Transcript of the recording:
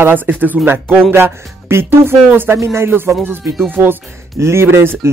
Esta es una conga. Pitufos, también hay los famosos pitufos libres.